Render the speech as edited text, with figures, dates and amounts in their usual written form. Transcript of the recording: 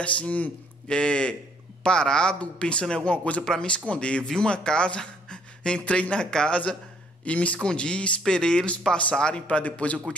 Assim, parado, pensando em alguma coisa para me esconder. Eu vi uma casa, entrei na casa e me escondi e esperei eles passarem para depois eu continuar.